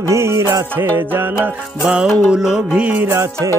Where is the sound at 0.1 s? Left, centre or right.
Right.